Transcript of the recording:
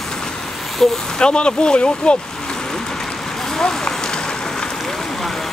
Kom, Elma naar voren, jongen, kom op.